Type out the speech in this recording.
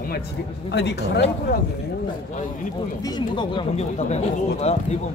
아니, 니 갈아입으라고. 뛰지 못하고 그냥 경기 못하고 그냥 거야? 일본.